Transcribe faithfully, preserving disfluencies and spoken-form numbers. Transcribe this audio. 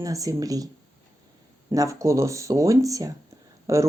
На землі. Навколо сонця.